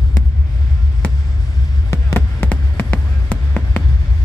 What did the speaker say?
(no speech)